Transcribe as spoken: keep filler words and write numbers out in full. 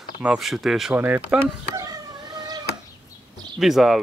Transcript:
Napsütés van éppen. Vízálló.